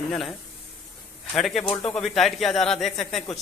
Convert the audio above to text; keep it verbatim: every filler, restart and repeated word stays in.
Engine है। Head के बोल्टों को भी टाइट किया जा रहा है, देख सकते हैं कुछ।